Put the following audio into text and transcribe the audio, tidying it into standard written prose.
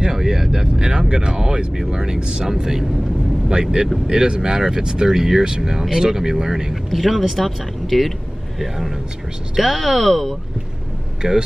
Yeah, oh yeah, definitely. And I'm going to always be learning something. Like, it doesn't matter if it's 30 years from now, I'm still going to be learning. You don't have a stop sign, dude. Yeah, I don't know this person's doing. Go! Go.